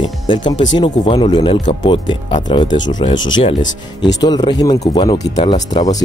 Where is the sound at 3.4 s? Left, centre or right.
Left.